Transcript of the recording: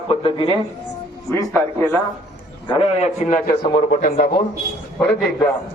पद्धतीने 20 तारखेला घड्याळ या चिन्हाच्या समोर बटन दाबून परत एकदा.